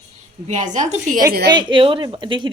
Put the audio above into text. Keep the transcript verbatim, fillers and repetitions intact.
ভেজাল তো ঠিক আছে। এই ওরে দেখি।